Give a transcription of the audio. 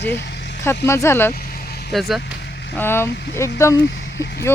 जे खात्मा झाला त्याचा एकदम.